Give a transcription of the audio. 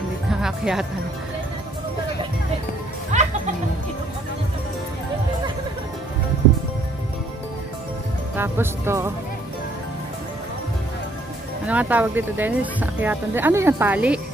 Dito ang akyatan. Tapos to, ano nga tawag dito, Dennis? Akyatan din. Ano yung tali?